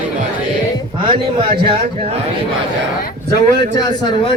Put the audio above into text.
आणि माझ्या जवळच्या सर्वांचे.